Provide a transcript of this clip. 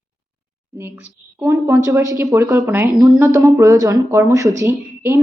Next, কোন পঞ্চবার্ষিকী পরিকল্পনায় ন্যূনতম প্রয়োজন কর্মসূচি?